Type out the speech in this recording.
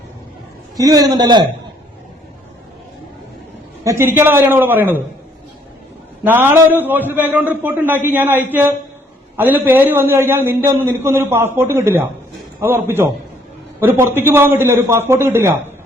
ചിരി വരുന്നുണ്ടല്ലേ? ഞാൻ ചിരിക്കാനുള്ള കാര്യമാണ് ഇവിടെ പറയണത്. നാളെ ഒരു social background report ഉണ്ടാക്കി ഞാൻ അയച്ച് അതിന് പേര് വന്നു കഴിഞ്ഞാൽ നിനക്കൊന്നൊരു പാസ്പോർട്ട് കിട്ടില്ല. അത് ഉറപ്പിച്ചോ. ഒരു പുറത്തേക്ക് പോകാൻ കിട്ടില്ല, ഒരു പാസ്പോർട്ട് കിട്ടില്ല.